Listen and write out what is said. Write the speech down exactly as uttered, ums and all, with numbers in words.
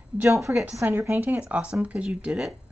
Don't forget to sign your painting. It's awesome because you did it.